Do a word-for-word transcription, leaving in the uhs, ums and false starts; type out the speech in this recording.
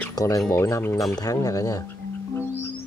Con đang bổi năm năm tháng nha cả nhà.